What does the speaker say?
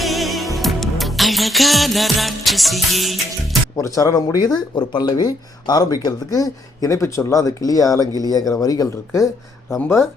அழகான ராட்சசியே. ஒரு சரணம் முடியுது, ஒரு பல்லவி ஆரம்பிக்கிறதுக்கு இணைப்பு சொல்ல அந்த கிளிய ஆலங்கிளியங்கிற வரிகள் இருக்குது. ரொம்ப.